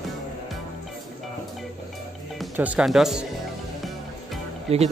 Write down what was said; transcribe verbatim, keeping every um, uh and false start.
Jos gandos. Yuk kita.